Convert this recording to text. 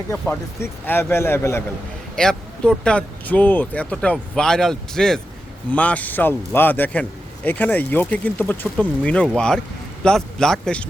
থেকে 46 অ্যাভেলেবেল। এতটা জোস, এতটা ভাইরাল ড্রেস, মাশাল্লাহ। দেখেন এখানে ইয়োকে কিন্তু ছোট্ট মিনর work plus black.